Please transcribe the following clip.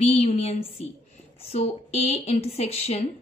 B union C. So A intersection